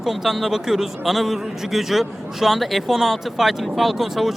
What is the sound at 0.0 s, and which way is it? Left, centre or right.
A man's voice, centre.